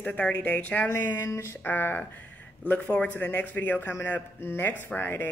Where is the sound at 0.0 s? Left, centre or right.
Centre.